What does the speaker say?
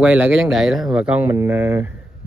Quay lại cái vấn đề đó, bà con mình.